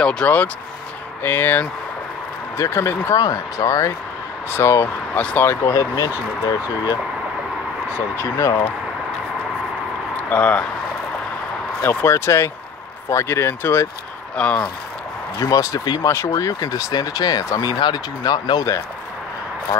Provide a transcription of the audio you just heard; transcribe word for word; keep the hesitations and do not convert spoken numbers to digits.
Sell drugs, and they're committing crimes, all right? So I just thought I'd go ahead and mention it there to you so that you know. Uh, El Fuerte, before I get into it, um, you must defeat my Shoryuken to stand a chance. I mean, how did you not know that? All